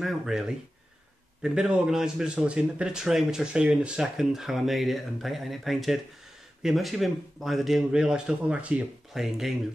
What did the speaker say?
Out really. Been a bit of organising, a bit of sorting, a bit of terrain, which I'll show you in a second how I made it and it painted. But yeah, mostly been either dealing with real life stuff or actually playing games.